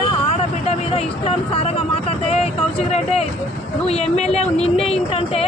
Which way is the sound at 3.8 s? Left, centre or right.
Left.